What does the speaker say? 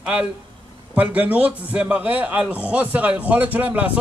על פלגנות, זה מראה על חוסר היכולת שלהם לעשות.